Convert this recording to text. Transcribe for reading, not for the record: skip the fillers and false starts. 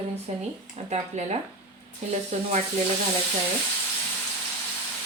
सनी आता आपल्याला हे लसूण वाटलेलं घालायचं आहे.